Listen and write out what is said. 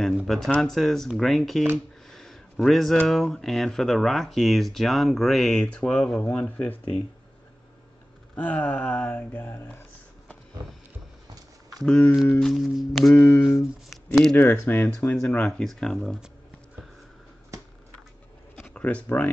Betances, Greinke, Rizzo, and for the Rockies, Jon Gray, 12 of 150. Ah, I got us. Boo, boo. E. Dirks, man, Twins and Rockies combo. Chris Bryant.